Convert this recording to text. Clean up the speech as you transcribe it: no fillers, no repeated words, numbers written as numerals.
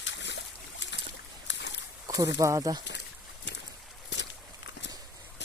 Kurbağada.